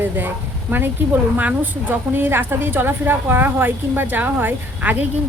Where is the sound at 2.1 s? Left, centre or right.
Right.